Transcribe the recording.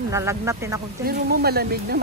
Lalagnatin ako dyan. Pero mo malamig na.